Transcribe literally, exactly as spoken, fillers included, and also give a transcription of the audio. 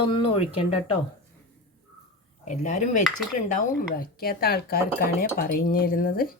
ഒന്നും ഒഴിക്കണ്ട കേട്ടോ. എല്ലാവരും വെച്ചിട്ടുണ്ടാവും, വയ്ക്കാത്ത ആൾക്കാർക്കാണ് പറഞ്ഞു തരുന്നത്.